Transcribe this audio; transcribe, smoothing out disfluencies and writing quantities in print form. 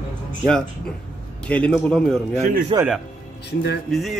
Ya kelime bulamıyorum yani. Şimdi şöyle. İçinde Bizi.